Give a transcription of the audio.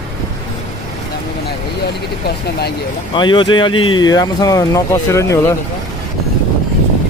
राम्रो बनाएको। यो अलिकति कस्न बाँकी होला। यो चाहिँ अलि राम्रोसँग नकसेर नि होला।